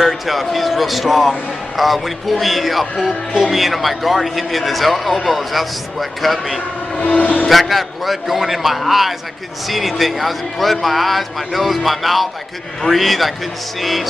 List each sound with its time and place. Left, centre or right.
0.0 s a man's voice: centre
7.2 s speech: left
7.4 s a man's voice: centre